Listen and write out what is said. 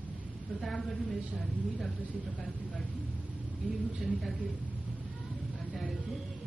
प्रतापगढ़ में मेरी शादी हुई। डॉक्टर श्री प्रकाश त्रिपाठी, ये भी भूख संहिता के आचार्य थे।